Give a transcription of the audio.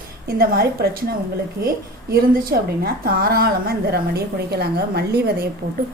இந்த மாதிரி பிரச்சனை உங்களுக்கு இருந்துச்சு அப்படின்னா தாராளமாக இந்த ரெமடியை குடிக்கலாங்க. மல்லி விதையை போட்டு.